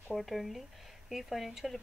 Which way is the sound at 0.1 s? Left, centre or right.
Centre.